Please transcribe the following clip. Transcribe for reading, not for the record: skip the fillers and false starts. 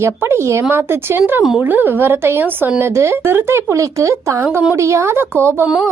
எப்படி ஏமாத்துச்சுன்ற முழு விவரத்தையும் சொன்னது. சிறுத்தை புலிக்கு தாங்க முடியாத கோபமும்